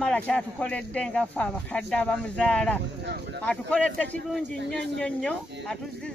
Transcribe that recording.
Mala kyatukoledde nga ffe abakadde abamuzaala, atukoledde kirungi nnyo nnyo nnyo. Atuzizza.